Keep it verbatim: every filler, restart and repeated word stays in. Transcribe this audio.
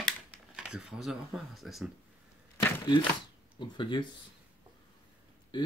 Diese Frau soll auch mal was essen. Iss und vergiss.